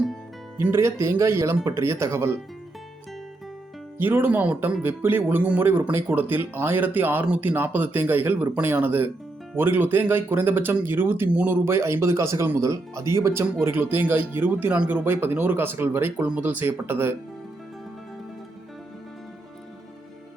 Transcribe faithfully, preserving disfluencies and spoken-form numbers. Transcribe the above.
இன்றைய தேங்காய் ஏலம் பற்றிய தகவல். ஈரோடு மாவட்டம் வெப்பிலி ஒழுங்குமுறை விற்பனை கூடத்தில் ஆயிரத்தி அறுநூத்தி நாற்பது தேங்காய்கள் விற்பனையானது. ஒரு கிலோ தேங்காய் குறைந்தபட்சம் இருபத்தி மூணு ரூபாய் ஐம்பது காசுகள் முதல் அதிகபட்சம் ஒரு கிலோ தேங்காய் இருபத்தி நான்கு ரூபாய் பதினோரு காசுகள் வரை கொள்முதல் செய்யப்பட்டது.